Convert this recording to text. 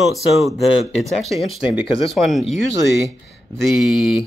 So it's actually interesting because this one, usually the